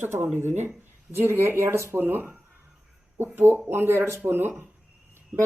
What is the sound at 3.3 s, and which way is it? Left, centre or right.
Speech, right.